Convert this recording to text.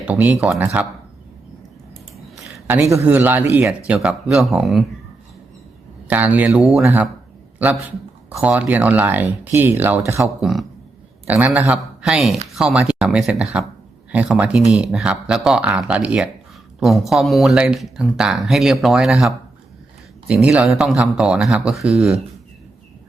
ตรงนี้ก่อนนะครับ อันนี้ก็คือรายละเอียดเกี่ยวกับเรื่องของ การเรียนรู้นะครับ รับคอร์สเรียนออนไลน์ที่เราจะเข้ากลุ่ม จากนั้นนะครับให้เข้ามาที่ไม่เสร็จนะครับ ให้เข้ามาที่นี่นะครับ แล้วก็อ่านรายละเอียดตัวของข้อมูลอะไรต่างๆ ให้เรียบร้อยนะครับ สิ่งที่เราจะต้องทำต่อนะครับก็คือ